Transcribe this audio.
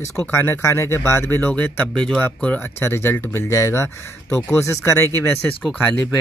इसको खाना खाने के बाद भी लोगे तब भी जो आपको अच्छा रिजल्ट मिल जाएगा। तो कोशिश करें कि वैसे इसको खाली पेट।